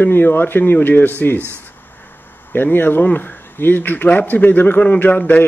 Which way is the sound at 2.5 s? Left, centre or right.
Left.